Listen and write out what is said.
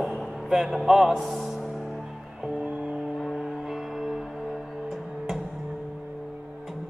Than us.